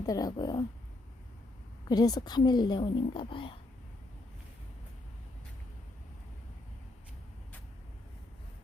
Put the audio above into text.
하더라고요. 그래서 카멜레온인가 봐요.